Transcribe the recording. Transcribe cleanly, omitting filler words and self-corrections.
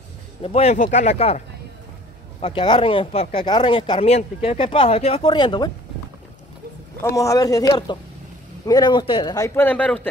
Les voy a enfocar la cara para que agarren escarmiento. ¿Qué pasa? ¿Qué va corriendo, güey? Vamos a ver si es cierto. Miren ustedes, ahí pueden ver ustedes.